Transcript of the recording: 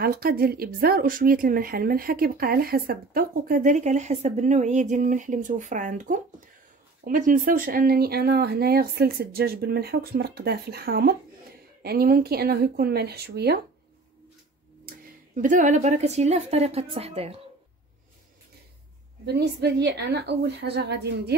معلقه ديال الابزار وشوية الملح. الملح كيبقى على حسب الذوق وكذلك على حسب النوعية ديال الملح اللي متوفرة عندكم. وما تنساوش انني أنا هنايا غسلت الدجاج بالملح وكنت مرقداه في الحامض، يعني ممكن انه يكون مالح شوية. نبداو على بركة الله في طريقه التحضير. بالنسبة لي أنا أول حاجة غادي ندير.